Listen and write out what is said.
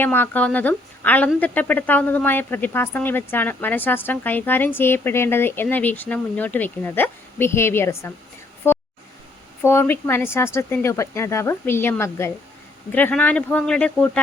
മാക്കാവുന്നതും അളന്നു തിട്ടപ്പെടുത്താവുന്നതുമായ പ്രതിഭാസങ്ങൾ വെച്ചാണ് മനഃശാസ്ത്രം കൈകാര്യം ചെയ്യപ്പെടേണ്ടത് എന്ന വീക്ഷണം മുന്നോട്ട് വയ്ക്കുന്നത് ബിഹേവിയറിസം. ഫോറൻസിക് മനഃശാസ്ത്രത്തിന്റെ ഉപജ്ഞാതാവ് വില്യം മക്ഗൽ. ഗ്രഹണാനുഭവങ്ങളുടെ